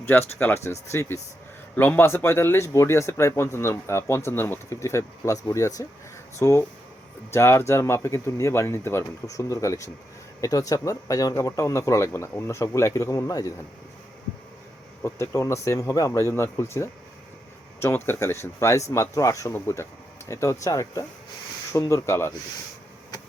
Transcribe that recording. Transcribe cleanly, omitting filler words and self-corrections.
Just colour change, three piece. লম্বা আছে 45, body আছে প্রায় 55-র মতো, 55+ বডি আছে। সো যার যার মাপে কিন্তু নিয়ে বানিয়ে নিতে পারবেন। খুব সুন্দর কালেকশন। এটা হচ্ছে আপনার পায়জামার কাপড়টা, ওড়না খোলা লাগবে না, ওড়না সবগুলো একই রকম ওড়না। এই যে ধান, প্রত্যেকটা ওড়না সেম হবে, আমরা এই জন্য আর খুলছি না। চমৎকার কালেকশন, প্রাইস মাত্র 890 টাকা। এটা হচ্ছে আরেকটা সুন্দর কালার।